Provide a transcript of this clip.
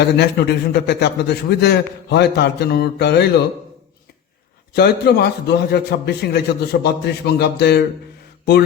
যাতে নেক্সট নোটিফিকেশনটা পেতে আপনাদের সুবিধে হয় তার জন্য অনুরোধটা রইল। চৈত্র মাস 2026 ইংরেজি 1432 বঙ্গাব্দের।